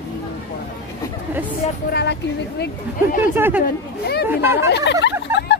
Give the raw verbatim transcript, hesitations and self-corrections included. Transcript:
Lihat kura lagi wik-wik. Eh, eh, dilarang.